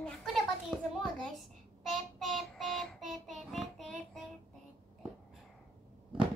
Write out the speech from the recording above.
Aku dapatin semua guys. T T T T T T T T T.